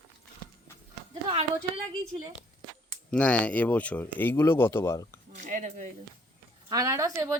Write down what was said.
এটা তো আর বছরে লাগিয়েছিলে। না, এবছর, এইগুলো গতবার। এই দেখো, এই দেখো। আনারস এবছর।